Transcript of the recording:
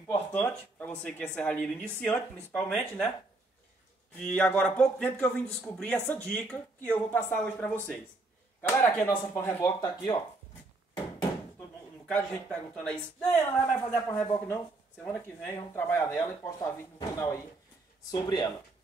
Importante para você que é serralheiro iniciante, principalmente, né? E agora há pouco tempo que eu vim descobrir essa dica que eu vou passar hoje para vocês. Galera, aqui a nossa pan reboque tá aqui, ó. Um bocado de gente perguntando aí, não vai mais fazer a pan reboque não. Semana que vem vamos trabalhar nela e postar vídeo no canal aí sobre ela.